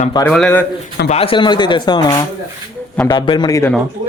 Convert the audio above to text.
ನಮ್ಮ ಪರಿವಾಳ ನಮ್ಮ ಬಾಕ್ಸ್ ಎಲ್ಲಿ ಮಡಗ್ತೈತೆ ಅವನು, ನಮ್ಮ ಡಬ್ಬೆಲ್ಲಿ ಮಡಗಿದ್ದಾನು.